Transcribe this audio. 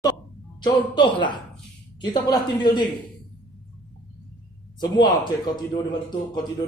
Contohlah, kita pula team building. Semua, okay, kau tidur dengan tu, kau tidur.